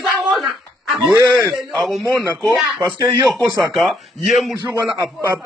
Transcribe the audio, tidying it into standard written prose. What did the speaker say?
Yes, akomona ko, parce que ye okosaka ye jour wana.